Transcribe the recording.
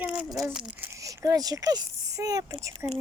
Просто. Коротше, якась цепочка.